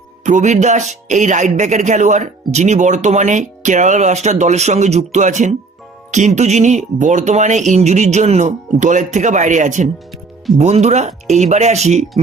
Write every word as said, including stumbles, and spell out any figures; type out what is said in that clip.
প্রবীর দাস এই রাইট ব্যাকের খেলোয়াড়, যিনি বর্তমানে কেরালা ব্লাস্টার্স দলের সঙ্গে যুক্ত আছেন, কিন্তু যিনি বর্তমানে ইনজুরির জন্য দলের থেকে বাইরে আছেন। বন্ধুরা, এইবারে আসি।